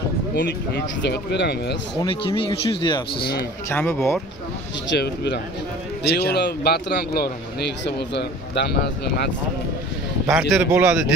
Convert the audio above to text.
12 300 o'tib beramiz. 12 300 deyapsiz. Kami bor. Jicha o'tib beramiz. Deyo'la barter ham qilaveraman. Negisa bo'lsa, Damazmi, Matizmi. Barter bo'ladi.